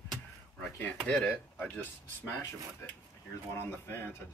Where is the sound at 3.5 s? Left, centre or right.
Left.